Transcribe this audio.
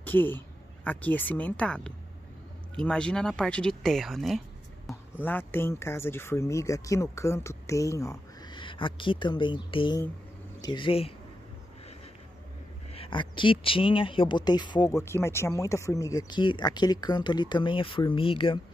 Que aqui é cimentado. Imagina na parte de terra, né? Lá tem casa de formiga, aqui no canto tem, ó. Aqui também tem, quer ver? Aqui tinha, eu botei fogo aqui, mas tinha muita formiga aqui. Aquele canto ali também é formiga.